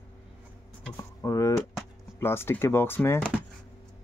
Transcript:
और प्लास्टिक के बॉक्स में।